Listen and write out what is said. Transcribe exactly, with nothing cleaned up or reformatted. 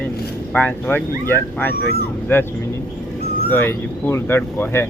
પાંચ વાગી ગયા, પાંચ વાગી દસ મિનિટ, તો હજી ફૂલ તડકો છે.